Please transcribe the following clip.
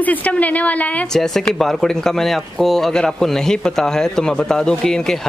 System रहने वाला है। जैसे कि बारकोडिंग का मैंने आपको, अगर आपको नहीं पता है तो मैं बता दूं कि इनके